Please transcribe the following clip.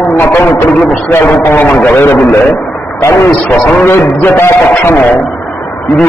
మతం ఇప్పటికీ పుస్తకాల రూపంలో మనకు అవైలబుల్లే. కానీ స్వసంవేద్యతా పక్షము ఇది.